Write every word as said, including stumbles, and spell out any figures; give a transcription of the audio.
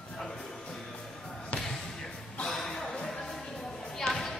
Yeah.